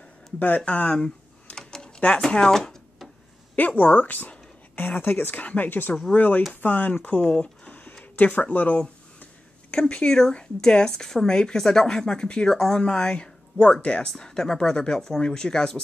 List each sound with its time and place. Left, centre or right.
0.4 s speech: left
0.9 s computer keyboard: centre
2.0 s speech: left
3.5 s speech: left
5.4 s speech: left
5.7 s speech: left
9.8 s a woman's voice: centre